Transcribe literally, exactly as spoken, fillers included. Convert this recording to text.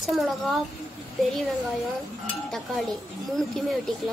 பச்சை மிளகா, பெரிய வெங்காயம், தக்காளி மூணுத்தையுமே வெட்டிக்கலாம்.